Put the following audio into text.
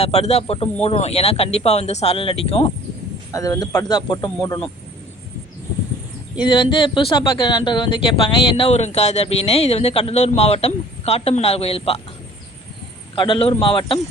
படுதா போட்டு மூடணும். ஏன்னா கண்டிப்பாக வந்து சாரல் அடிக்கும். அது வந்து படுதா போட்டு மூடணும். இது வந்து புதுசாக பார்க்குற நண்பர்கள் வந்து கேட்பாங்க, என்ன ஊருங்கக்கா அது அப்படின்னு. இது வந்து கடலூர் மாவட்டம் காட்டுமன்னார் கோயில்பா. கடலூர் மாவட்டம்.